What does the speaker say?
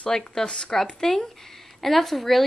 Like the scrub thing, and that's really